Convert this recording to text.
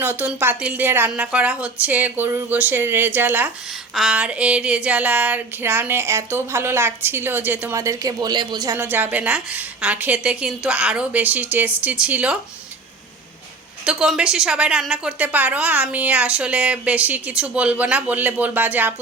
নতুন পাতিল দিয়ে রান্না করা হচ্ছে গরুর গোশের রেজালা। আর এই রেজালার ঘ্রাণে এত ভালো লাগছিল যে তোমাদেরকে বলে বোঝানো যাবে না। আর খেতে কিন্তু আরও বেশি টেস্টি ছিল। তো কম বেশি সবাই রান্না করতে পারো। আমি আসলে বেশি কিছু বলবো না, বললে বলবা যে আপু।